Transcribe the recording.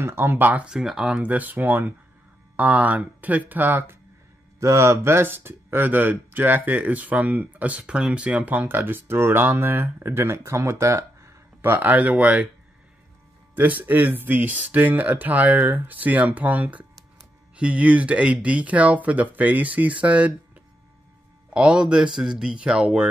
An unboxing on this one on TikTok. The vest or the jacket is from a Supreme CM Punk. I just threw it on there. It didn't come with that. But either way, this is the Sting attire, CM Punk. He used a decal for the face, he said. All of this is decal work.